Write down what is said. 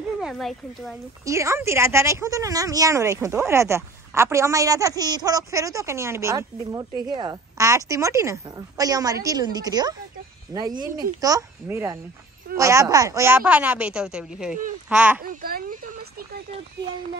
નામ રાખ્યું તું આનું? ઈ અમતી રાધા રાખ્યું હતું ને નામ, ઈયાણું રાખ્યું હતું હો, રાધા. આપણી અમારી રાધાથી થોડોક ફેર હતો કે નહીં આની બેન? આટલી મોટી હે આ. આ આઠથી મોટી ને ઓલી અમારી ટીલું દીકરી હો. ના, ઈ ને. તો? મીરાની. ઓય આભા, ઓય આભા ના બે તવ તવડી હોય. હા. કાનને તો મસ્તી કરતો.